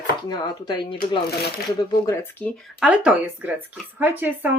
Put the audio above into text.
No a tutaj nie wygląda na to, żeby był grecki, ale to jest grecki. Słuchajcie, są